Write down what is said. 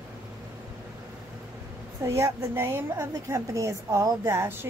So, yep, the name of the company is Alldashy.